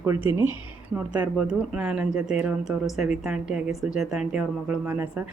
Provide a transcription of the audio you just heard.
ಕೊಳ್ತೀನಿ. ನೋಡ್ತಾ ಇರ್ಬೋದು, ನನ್ನ ಜೊತೆ ಇರೋವಂಥವ್ರು ಸವಿತಾ ಆಂಟಿ ಹಾಗೆ ಸುಜಾತ ಆಂಟಿ, ಅವ್ರ ಮಗಳು ಮಾನಸ.